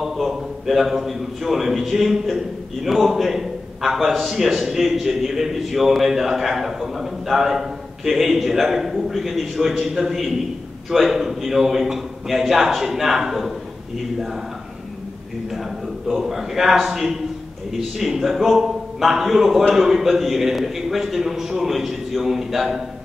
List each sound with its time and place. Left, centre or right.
0.0 s a man's voice: centre
16.1 s a man's voice: centre